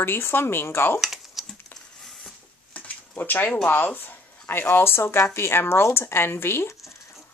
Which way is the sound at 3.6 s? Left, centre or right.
Left.